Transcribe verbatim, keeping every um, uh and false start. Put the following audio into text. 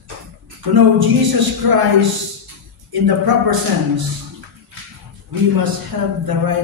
To know Jesus Christ in the proper sense, we must have the right.